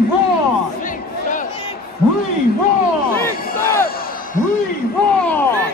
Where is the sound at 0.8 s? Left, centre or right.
Left.